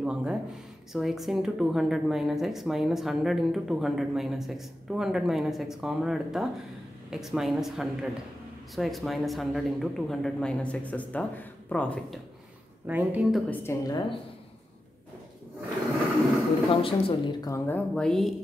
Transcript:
சொல்லுவாங்க. So x into 200 minus x minus 100 into 200 minus x. 200 minus x காமனாக எடுத்தால் x minus 100. So x minus 100 into 200 minus x is the profit. 19th கொஸ்டினில் ஒரு function சொல்லியிருக்காங்க. Y.